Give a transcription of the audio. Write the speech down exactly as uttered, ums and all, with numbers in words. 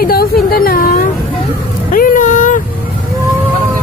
May dolphin doon ah. Ayun ah.